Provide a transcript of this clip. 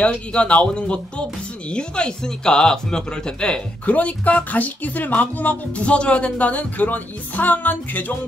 이야기가 나오는 것도 무슨 이유가 있으니까 분명 그럴 텐데, 그러니까 가시깃을 마구마구 부숴줘야 된다는 그런 이상한 괴정.